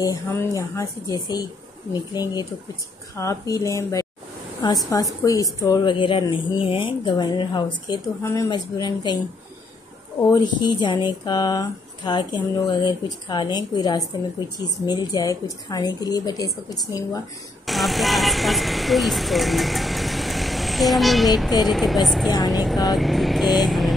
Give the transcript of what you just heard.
हम यहाँ से जैसे ही निकलेंगे तो कुछ खा पी लें, बट आसपास कोई स्टोर वगैरह नहीं है गवर्नर हाउस के, तो हमें मजबूरन कहीं और ही जाने का था कि हम लोग अगर कुछ खा लें, कोई रास्ते में कोई चीज़ मिल जाए कुछ खाने के लिए, बट ऐसा कुछ नहीं हुआ। वहाँ पे आसपास कोई स्टोर नहीं था। फिर हम लोग वेट कर रहे थे बस के आने का, क्योंकि हमें।